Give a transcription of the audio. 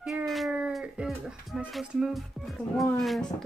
Here is, am I supposed to move? One.